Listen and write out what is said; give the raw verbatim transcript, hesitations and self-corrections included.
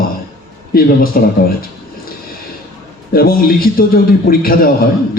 হয়, এই ব্যবস্থা রাখা হয়েছে। এবং লিখিত যদি পরীক্ষা দেওয়া হয়।